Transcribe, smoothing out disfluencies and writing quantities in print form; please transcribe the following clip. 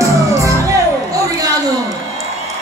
Valeu! Obrigado!